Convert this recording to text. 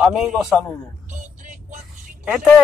Amigos, saludos. Este